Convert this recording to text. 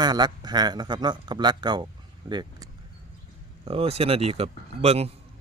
หลักห้านะครับเนาะกับหลักเก้าเลข โอ้เสียนดีกับเบิง